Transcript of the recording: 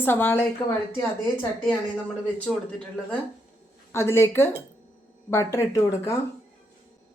സവാളയൊക്കെ വഴറ്റി അതേ ചട്ടിയാണ് നമ്മൾ വെച്ച് കൊടുത്തിട്ടുള്ളത്. അതിലേക്ക് ബട്ടർ ഇട്ട് കൊടുക്കാം.